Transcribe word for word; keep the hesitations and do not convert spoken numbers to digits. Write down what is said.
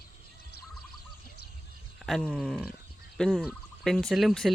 อัน เป็นเป็นสลึมส